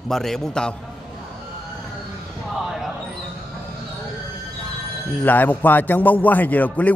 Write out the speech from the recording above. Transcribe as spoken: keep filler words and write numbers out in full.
Bà Rịa Vũng Tàu. Lại một pha chắn bóng quá hay vừa của Lý.